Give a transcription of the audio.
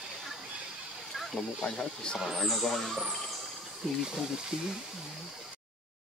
នៅមុខអញហើយស្រឡាញ់មក។ ពីកូវីដទៀត។